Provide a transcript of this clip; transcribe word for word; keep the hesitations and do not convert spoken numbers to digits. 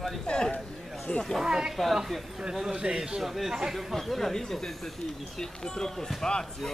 Sì, troppo spazio. Non senso. Adesso dopo quindici tentativi, sì. C'è troppo spazio.